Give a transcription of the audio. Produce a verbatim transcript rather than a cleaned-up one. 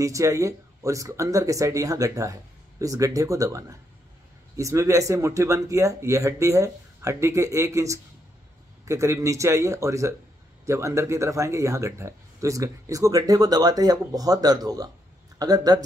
नीचे आइए और इसको अंदर के साइड यहाँ गड्ढा है तो इस गड्ढे को दबाना है। इसमें भी ऐसे मुट्ठी बंद किया, यह हड्डी है, हड्डी के एक इंच के करीब नीचे आइए और इस जब अंदर की तरफ आएंगे यहाँ गड्ढा है तो इस इसको गड्ढे को दबाते ही आपको बहुत दर्द होगा। अगर दर्द।